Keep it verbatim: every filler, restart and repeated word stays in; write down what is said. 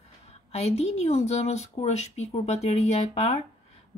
A e dini ju, nxënës, kur është shpikur bateria e parë?